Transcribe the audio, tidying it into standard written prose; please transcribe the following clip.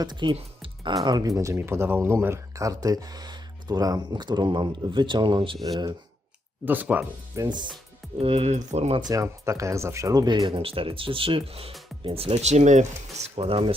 A Albi będzie mi podawał numer karty, którą mam wyciągnąć do składu. Więc formacja taka, jak zawsze lubię, 1-4-3-3, więc lecimy, składamy.